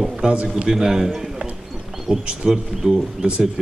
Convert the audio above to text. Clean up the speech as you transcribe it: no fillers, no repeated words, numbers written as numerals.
Тази година е от 4 до 10.